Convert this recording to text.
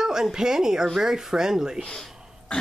And Penny are very friendly.